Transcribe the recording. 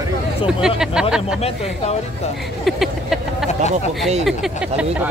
Son mejores momentos está ahorita. Vamos con Katie. Saluditos.